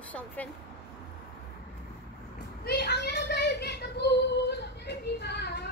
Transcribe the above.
Something. Wait, I'm gonna go get the ball. I'm gonna be back.